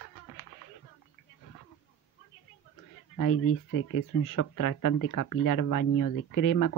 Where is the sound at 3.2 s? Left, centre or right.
Left.